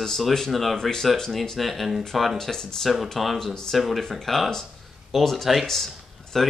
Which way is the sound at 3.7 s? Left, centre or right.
Centre.